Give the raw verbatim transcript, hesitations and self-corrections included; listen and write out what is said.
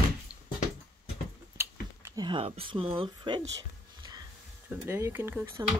They have a small fridge. So there you can cook some.